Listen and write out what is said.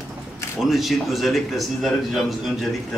Onun için özellikle sizlere ricamız öncelikle.